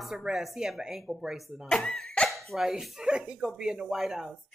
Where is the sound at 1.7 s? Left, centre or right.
Centre.